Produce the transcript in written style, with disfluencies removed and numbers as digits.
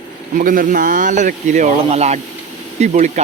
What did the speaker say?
നമുക്കിന്നൊരു 4.5 കിലോയുള്ള നല്ല അടിപൊളി.